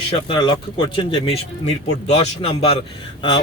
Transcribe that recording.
আপনারা লক্ষ্য করছেন যে মিরপুর 10 নাম্বার।